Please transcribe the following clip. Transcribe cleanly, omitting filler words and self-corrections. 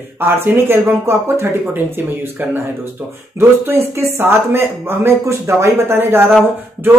Arsenic album को आपको 30 potency में यूज करना है दोस्तों। दोस्तों इसके साथ में हमें कुछ दवाई बताने जा रहा हूं जो